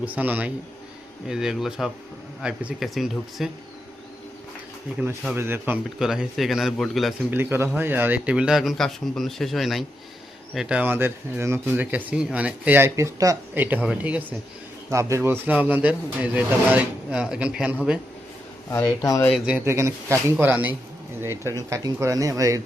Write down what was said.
গুছানো নাই। এই যে এগুলো সব আইপিসি ক্যাসিং ঢুকছে, এখানে সব এই যে কমপ্লিট করা হয়েছে। এখানে বোর্ডগুলো অ্যাসেম্বলি করা হয়। আর এই টেবিলটা এখন কাজ সম্পূর্ণ শেষ হয় নাই। এটা আমাদের নতুন যে ক্যাসিং, মানে এই আইপিএসটা এইটা হবে, ঠিক আছে। আপডেট বলছিলাম আপনাদের, এই যে এটা আমরা এখানে ফ্যান হবে। আর এটা আমরা যেহেতু এখানে কাটিং করা নেই, এই যে এটা কাটিং করা নেই, আমরা।